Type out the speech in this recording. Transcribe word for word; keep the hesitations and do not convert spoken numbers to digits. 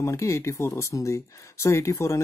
మనకి eighty four వస్తుంది. So eighty four అనేది.